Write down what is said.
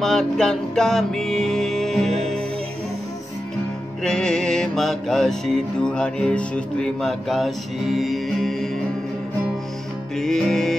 Selamatkan kami. Terima kasih Tuhan Yesus, terima kasih.